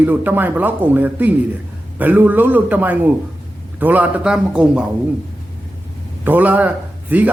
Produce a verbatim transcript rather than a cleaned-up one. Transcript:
လို့တမိုင်ဘယ်လောက်ကုန်လဲသိနေတယ်ဘယ်လိုလုပ်လို့တမိုင်ကိုဒေါ်လာတစ်သန်းမကုန်ပါဘူး။ဒေါ်လာဈေးက။